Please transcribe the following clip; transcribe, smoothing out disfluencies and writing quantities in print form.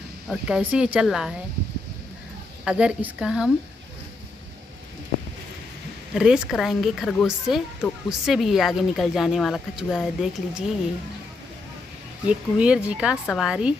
और कैसे ये चल रहा है। अगर इसका हम रेस कराएंगे खरगोश से तो उससे भी ये आगे निकल जाने वाला कछुआ है। देख लीजिए ये कुबेर जी का सवारी।